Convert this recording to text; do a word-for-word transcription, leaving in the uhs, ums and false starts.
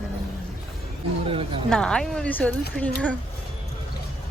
ನಾಯಿ ಮರಿ ಸ್ವಲ್ಪ ಇಲ್ಲ.